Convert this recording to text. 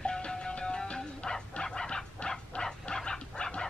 (no speech)